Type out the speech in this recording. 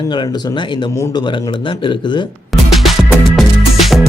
என்று சொன்னால் இந்த 3 மரங்களும் தான் இருக்குது.